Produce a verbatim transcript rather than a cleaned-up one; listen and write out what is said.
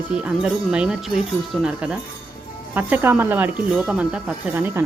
అందరూ మైమర్చిపోయి చూస్తున్నారు కదా. పచ్చకామర్ల వాడికి లోకమంతా పచ్చగానే కన.